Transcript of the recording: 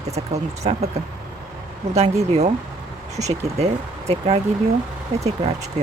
Takalım lütfen. Bakın. Buradan geliyor. Şu şekilde tekrar geliyor ve tekrar çıkıyor.